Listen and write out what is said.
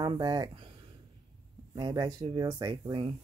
I'm back. Made back to the Ville safely.